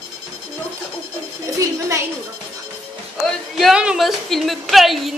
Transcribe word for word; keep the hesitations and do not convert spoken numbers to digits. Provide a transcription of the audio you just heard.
Filme meg nå, da. Og ja, nå må jeg filme beina.